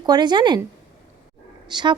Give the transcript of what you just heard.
করে জানেন?